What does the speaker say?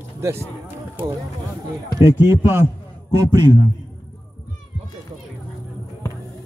10. Pola. Ekipa Koprivna.